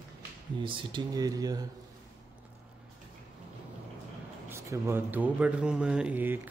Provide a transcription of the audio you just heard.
ये sitting area है। उसके बाद दो बेडरूम है, एक।